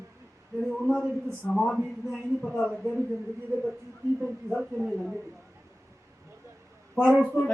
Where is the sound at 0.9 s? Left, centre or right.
Centre.